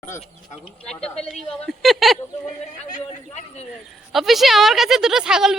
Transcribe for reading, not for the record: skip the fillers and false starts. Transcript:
অফিসে আমার কাছে দুটো ছাগল।